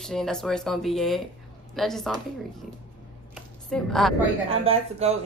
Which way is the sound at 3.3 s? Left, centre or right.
Centre.